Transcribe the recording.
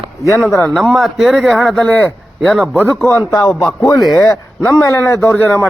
ಏನಂದ್ರೆ ನಮ್ಮ ತೆರಿಗೆ ಹಣದಲ್ಲಿ ಏನು ಬದುಕುವಂತ ಒಬ್ಬ ಕೂಲಿ ನಮ್ಮ ಮೇಲೇನೆ ದೌರ್ಜನ್ಯ.